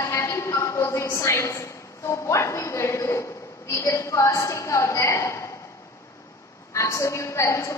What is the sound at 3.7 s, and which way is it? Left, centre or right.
A woman's voice, left.